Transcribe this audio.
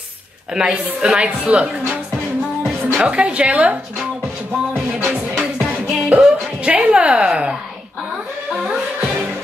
A nice look. Okay, Jayla. Ooh, Jayla.